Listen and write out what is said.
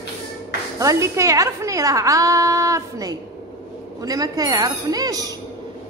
راه اللي كيعرفني راه عارفني، واللي ما كيعرفنيش.